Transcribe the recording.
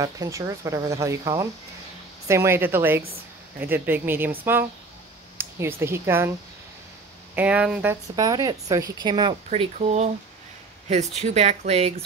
Pinchers, whatever the hell you call them. Same way I did the legs. I did big, medium, small. Used the heat gun. And that's about it. So he came out pretty cool. His two back legs